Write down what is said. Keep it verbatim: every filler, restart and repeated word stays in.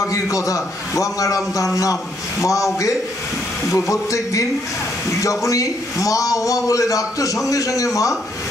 পাখির কথা, গঙ্গারাম তার নাম। মা ওকে প্রত্যেক দিন যখনই মা ওমা বলে ডাকতো, সঙ্গে সঙ্গে মা।